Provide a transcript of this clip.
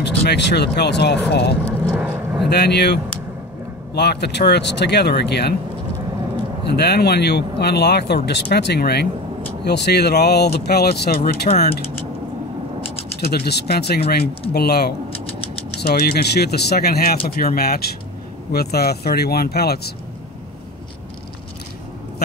To make sure the pellets all fall. And then you lock the turrets together again. And then when you unlock the dispensing ring, you'll see that all the pellets have returned to the dispensing ring below. So you can shoot the second half of your match with 31 pellets.